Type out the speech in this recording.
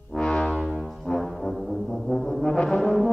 (no speech)